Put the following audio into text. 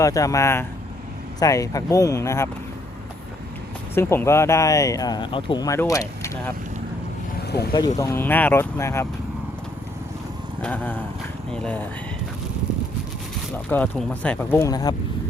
ก็จะมา ใส่ผักบุ้งนะครับ ซึ่งผมก็ได้เอาถุงมาด้วยนะครับ ถุงก็อยู่ตรงหน้ารถนะครับ นี่เลย เราก็ถุงมาใส่ผักบุ้งนะครับ